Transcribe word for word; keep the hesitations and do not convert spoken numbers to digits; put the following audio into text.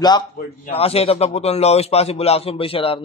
Black. Nakaset up na po itong lowest possible action by Sir Arnold.